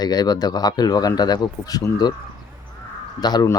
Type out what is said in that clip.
এবার দেখো আপেল বাগানটা দেখো খুব সুন্দর, দারুণ।